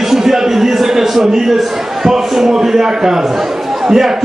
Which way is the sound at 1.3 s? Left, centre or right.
Centre.